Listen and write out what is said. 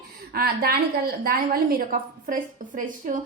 దానివల్ల మీరు ఒక ఫ్రెష్.